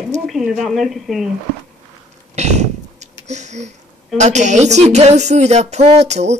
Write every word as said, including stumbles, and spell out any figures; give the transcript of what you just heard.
Walking without noticing. Okay, to go through the portal.